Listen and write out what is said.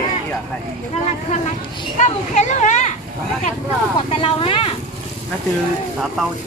Koj mus qhia lwj na, koj pom tais laus na. Leej twg xav tau.